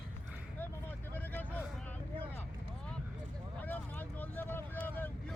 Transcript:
মাছ নড়লে।